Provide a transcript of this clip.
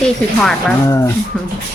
ที่คิดฮอดว่า เออ